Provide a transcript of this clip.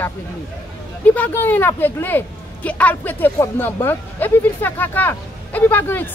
Ap regle. Li pa gen anyen l ap regle ke al prete kòb nan bank epi vin fè kaka. Epi pa gen anyen.